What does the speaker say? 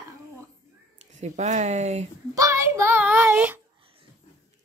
Say bye. Bye bye.